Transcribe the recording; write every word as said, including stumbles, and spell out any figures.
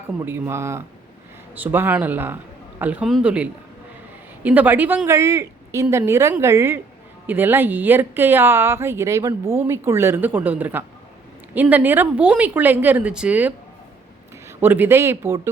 முடியுமா? சுபஹானல்லாஹ், அல்ஹம்துலில்லாஹ். இந்த வடிவங்கள், இந்த நிறங்கள், இதெல்லாம் இயற்கையாக இறைவன் பூமிக்குள்ளேருந்து கொண்டு வந்திருக்கான். இந்த நிறம் பூமிக்குள்ளே எங்கே இருந்துச்சு? ஒரு விதையை போட்டு.